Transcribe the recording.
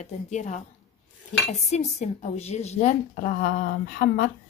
نديرها في السمسم أو الجلجلان راه محمر.